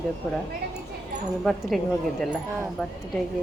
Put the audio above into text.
ಕೂಡ ನಾನು ಬರ್ತ್ಡೇಗೆ ಹೋಗಿದ್ದೆಲ್ಲ, ಬರ್ತ್ಡೇಗೆ.